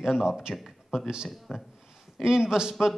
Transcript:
enapček, pa 10, ne. In vas spet.